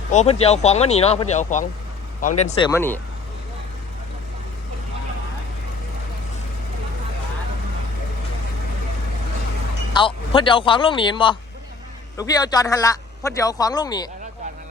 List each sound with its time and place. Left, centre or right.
0.1 s a man's voice: centre
9.9 s a man's voice: centre